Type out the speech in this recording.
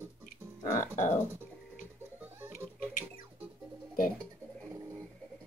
Uh-oh. Dead.